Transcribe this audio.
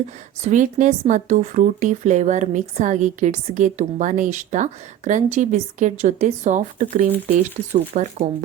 Sweetness ಮತ್ತು Frooti flavour mix ಆಗಿ ಕಿಡ್ಸ್ಗೆ ತುಂಬಾ ಇಷ್ಟ. ಕ್ರಂಚಿ ಬಿಸ್ಕೆಟ್ ಜೊತೆ soft cream taste super combo.